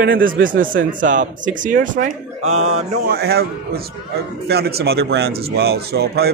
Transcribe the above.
Been in this business since 6 years, right? No, I founded some other brands as well. So probably.